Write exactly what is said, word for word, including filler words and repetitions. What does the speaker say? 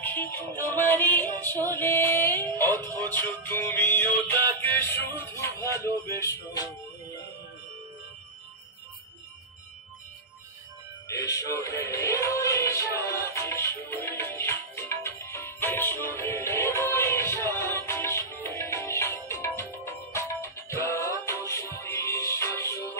তোমারই আসলে, অথচ তুমিও তাকে শুধু ভালোবেসো। এসো হে বৈশাখ, এসো এসো, এসো হে বৈশাখ, এসো এসো, তাপস নিঃশ্বাস।